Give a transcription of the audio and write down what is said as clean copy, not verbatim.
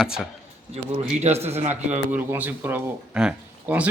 যে গরু হিট আসতেছে না, কীভাবে গরু কনসিভ করাবো। কনসিভ।